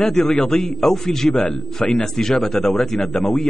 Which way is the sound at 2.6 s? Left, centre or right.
Left.